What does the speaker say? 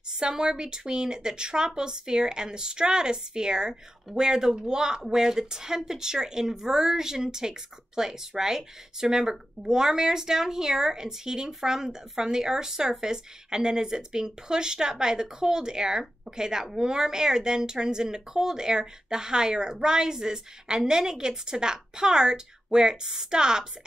Somewhere between the troposphere and the stratosphere, where the temperature inversion takes place, right? So remember, warm air's down here and it's heating from the Earth's surface, and then as it's being pushed up by the cold air, okay, that warm air then turns into cold air the higher it rises, and then it gets to that part where it stops.